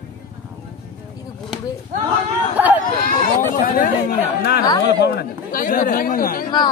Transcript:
না না।